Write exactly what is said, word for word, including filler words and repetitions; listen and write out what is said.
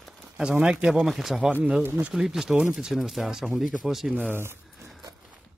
Altså hun er ikke der, hvor man kan tage hånden ned. Nu skal lige blive stående, Bettina, hvis det er, så hun lige kan få sin... Øh...